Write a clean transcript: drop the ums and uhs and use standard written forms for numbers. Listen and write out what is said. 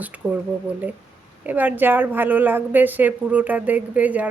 করব বলে। এবার যার ভালো লাগবে সে পুরোটা দেখবে, যার।